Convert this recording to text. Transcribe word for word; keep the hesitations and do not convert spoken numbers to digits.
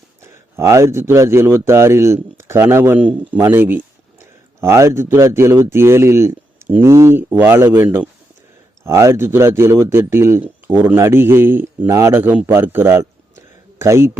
ஆயிரத்தி தொள்ளாயிரத்தி எழுபத்தாறில் கணவன் மனைவி, ஆயிரத்தி தொள்ளாயிரத்தி எழுபத்தி ஏழில் நீ வாழ வேண்டும், ஆயிரத்தி தொள்ளாயிரத்தி எழுபத்தெட்டில் ஒரு நடிகை நாடகம் பார்க்கிறாள், கை.